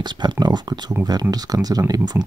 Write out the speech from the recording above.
Experten aufgezogen werden und das Ganze dann eben funktioniert.